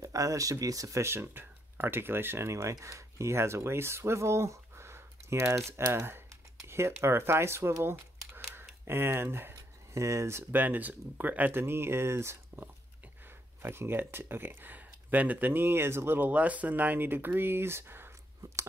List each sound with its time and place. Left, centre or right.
0.0 s speech: right
1.0 s speech: right
7.8 s a sound: right
8.5 s speech: right
9.9 s speech: right
10.5 s speech: right
11.6 s speech: right
13.6 s speech: right